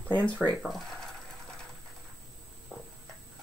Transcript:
Plans for April.